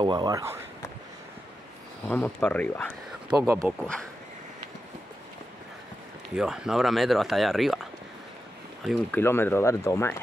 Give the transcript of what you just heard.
Agua o algo. Vamos para arriba, poco a poco. Dios, no habrá metro hasta allá arriba. Hay un kilómetro de alto más.